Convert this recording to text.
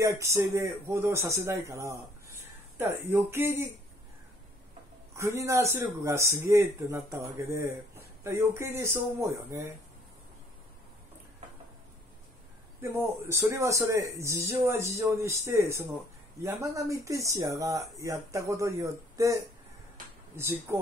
や規制で報道させないから、だから余計に国の圧力がすげえってなったわけで、だから余計にそう思うよね。でもそれはそれ、事情は事情にして、その山上徹也がやったことによって実行